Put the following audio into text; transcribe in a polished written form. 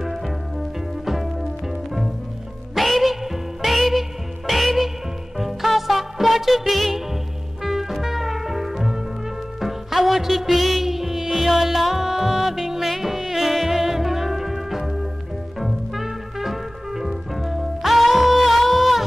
Baby, baby, baby, 'cause I want to be your loving man. Oh,